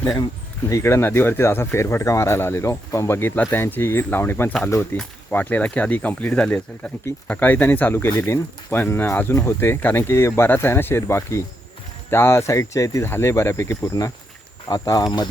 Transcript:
इकडे नदीवरती असा फेरफटका मारायला आलेलो, पण बघितला त्यांची लावणी पण चालू होती. वाटलेला की आधी कंप्लीट झाली असेल, कारण की सकाळी त्यांनी चालू केलेली, पण अजून होते, कारण की बराच आहे ना शेत बाकी. त्या साईडचे ती झाले बऱ्यापैकी पूर्ण. आता.